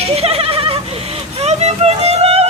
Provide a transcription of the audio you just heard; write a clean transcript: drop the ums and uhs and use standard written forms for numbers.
Happy birthday, Mama!